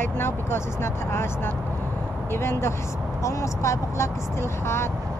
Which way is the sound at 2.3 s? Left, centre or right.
Left.